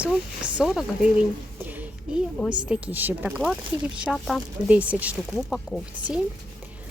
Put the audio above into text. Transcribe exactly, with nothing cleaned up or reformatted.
сорок гривень. І ось такі ще прокладки, дівчата, десять штук в упаковці.